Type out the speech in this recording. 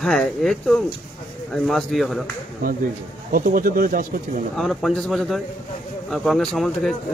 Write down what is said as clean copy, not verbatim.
হ্যাঁ, এই তো মাস দুই হলো। মাস দুয়েক। কত বছর ধরে চাষ করছিলেন? আমরা 50 বছর ধরে, কংগ্রেস আমল থেকে।